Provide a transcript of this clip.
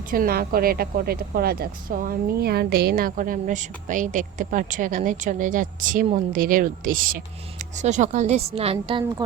কিছু না করে এটা করা যাক। সো আমি আর দেরি না করে আমরা সবাই দেখতে পাচ্ছ এখানে চলে যাচ্ছি মন্দিরের উদ্দেশ্যে। সো সকালে স্নান টান।